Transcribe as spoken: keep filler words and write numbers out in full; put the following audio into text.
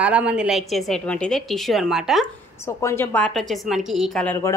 చాలా మంది లైక్ చేసేటువంటిది టిష్యూ అనమాట. సో కొంచెం పార్ట్ వచ్చేసి మనకి ఈ కలర్ కూడా.